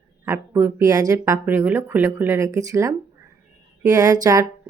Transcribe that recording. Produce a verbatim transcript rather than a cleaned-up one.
আর পেঁয়াজের পাপড়িগুলো খুলে খুলে রেখেছিলাম। পেঁয়াজ আর।